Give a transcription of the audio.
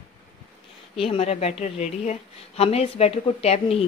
ये हमारा batter ready है। हमें इस बैटर को टैप नहीं।